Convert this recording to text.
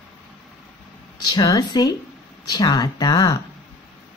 छ से छाता।